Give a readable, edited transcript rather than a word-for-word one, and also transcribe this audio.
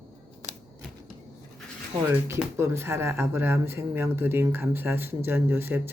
폴, 기쁨, 사라, 아브라함, 생명 드림, 감사, 순전, 요셉.